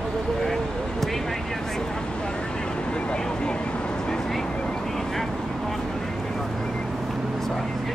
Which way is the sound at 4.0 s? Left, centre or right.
Centre.